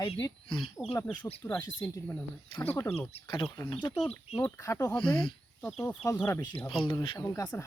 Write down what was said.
Hybrid, ওগুলো আপনার 70-80 centimetre হবে, খাটো খাটো নোট। খাটো খাটো নোট। যত নোট খাটো হবে তত ফল ধরা বেশি হবে ফল ধরা বেশি এবং গাছের।